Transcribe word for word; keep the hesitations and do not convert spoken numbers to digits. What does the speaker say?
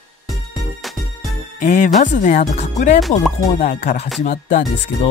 えー、まずね、あの、かくれんぼのコーナーから始まったんですけど、